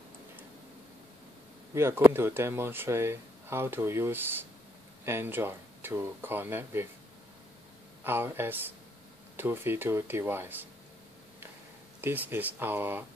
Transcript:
We are going to demonstrate how to use Android to connect with RS232 device. This is our